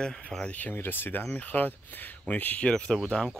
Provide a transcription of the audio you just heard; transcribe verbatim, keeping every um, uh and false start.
فقط کمی رسیدن می‌خواد. اون یکی گرفته بودم.